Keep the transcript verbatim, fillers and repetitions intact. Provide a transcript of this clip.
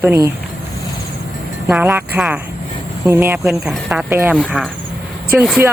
ตัวนี้ น่ารักค่ะ นี่แม่เพิ่นค่ะ ตาแต้มค่ะ เชื่องเชื่อง.